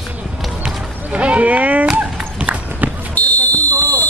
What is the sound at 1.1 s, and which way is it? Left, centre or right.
Speech, right.